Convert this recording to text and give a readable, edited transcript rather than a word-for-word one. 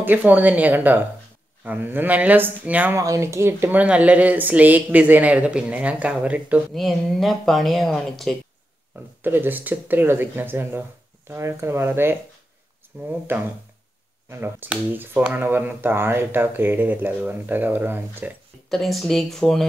Okay phone തന്നെയാണ് കണ്ടോ. അന്ന് നല്ല എനിക്ക് കിട്ടുമ്പോൾ നല്ലൊരു സ്ലീക്ക് ഡിസൈൻ ആയിരുന്നു. പിന്നെ ഞാൻ കവറിട്ടു. നീ എന്നാ പണിയാ കാണിച്ചേ? അത്ര ജസ്റ്റ് ഇത്രയുള്ള തിക്നെസ് കണ്ടോ. താഴൊക്കെ വളരെ സ്മൂത്താണ് കണ്ടോ. സ്ലീക്ക് ഫോണാണ് പറഞ്ഞ് താഴെ ഇട്ടാൽ കേട് വരില്ല, അത് പറഞ്ഞിട്ടാ കവർ വാങ്ങിച്ചത്. ഇത്രയും സ്ലീക്ക് ഫോണ്.